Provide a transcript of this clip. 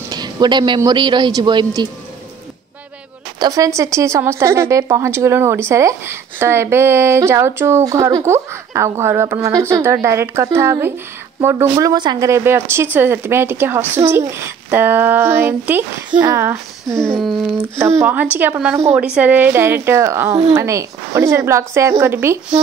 ଗୋଟେ ମେମୋରି ରହିଯିବ ଏମିତି। ତ ଫ୍ରେଣ୍ଡ, ସେଠି ସମସ୍ତେ ଆମେ ଏବେ ପହଞ୍ଚିଗଲୁଣୁ ଓଡ଼ିଶାରେ। ତ ଏବେ ଯାଉଛୁ ଘରକୁ, ଆଉ ଘରୁ ଆପଣମାନଙ୍କ ସହିତ ଡାଇରେକ୍ଟ କଥା ହେବି। ମୋ ଡୁଙ୍ଗୁଲୁ ମୋ ସାଙ୍ଗରେ ଏବେ ଅଛି, ସେଥିପାଇଁ ଟିକେ ହସୁଛି। ତ ଏମିତି ତ ପହଞ୍ଚିକି ଆପଣମାନଙ୍କୁ ଓଡ଼ିଶାରେ ଡାଇରେକ୍ଟ, ମାନେ ଓଡ଼ିଶାରେ ବ୍ଲଗ୍ ସେୟାର କରିବି।